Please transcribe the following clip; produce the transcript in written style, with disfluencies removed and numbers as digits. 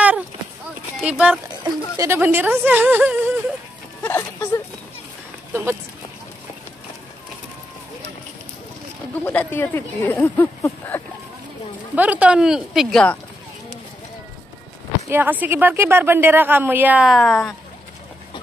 Kibar. Kibar. Tiada bendera saya. Tempat. Ogumu dati ya, Titi. Baru tahun 3. Ya, kasih kibar-kibar bendera kamu, ya.